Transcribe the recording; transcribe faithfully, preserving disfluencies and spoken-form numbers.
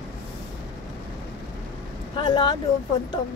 พาล้อดูฝนตก